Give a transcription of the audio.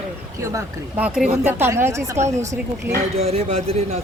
किंवा भाकरी. भाकरी फक्त तांदळाचीच का दुसरी कुठली? ज्वारी, बाजरी.